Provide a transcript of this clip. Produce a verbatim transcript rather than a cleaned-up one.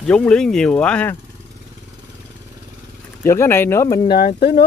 Vốn liếng nhiều quá ha. Giờ cái này nữa mình tưới nước.